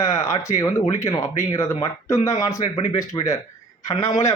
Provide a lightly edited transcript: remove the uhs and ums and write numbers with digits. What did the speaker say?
ஆட்சியை வந்து ஒழிக்கணும் அப்படிங்கிறது மட்டும்தான் கான்சன்ட்ரேட் பண்ணி பேசிட்டு போயிட்டார். அண்ணாமலை.